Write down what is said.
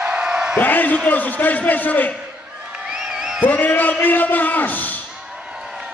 De IJzercrossers, Thijs Besseling. Voor Nederland Milan de Haas.